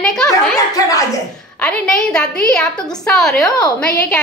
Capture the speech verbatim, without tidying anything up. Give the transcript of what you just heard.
मैंने कहा है? अरे नहीं दादी, आप तो गुस्सा हो रहे हो, मैं ये कह।